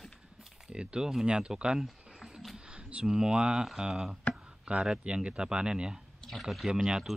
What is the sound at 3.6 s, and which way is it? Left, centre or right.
Speech, centre.